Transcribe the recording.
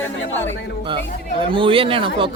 Movie തന്നെയാണ്.